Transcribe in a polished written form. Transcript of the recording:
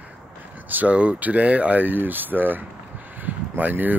So today I used my new